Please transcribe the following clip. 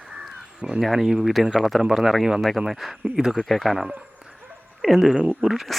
ഞാൻ ഈ വീട്ടിൽ നിന്ന് കള്ളത്തരം പറഞ്ഞിറങ്ങി വന്നേക്കുന്നത് ഇതൊക്കെ കേൾക്കാനാണ്. എന്ത് ഒരു.